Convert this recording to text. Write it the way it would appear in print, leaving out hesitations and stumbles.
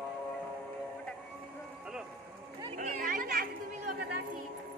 Hello. तुम्ही लोक.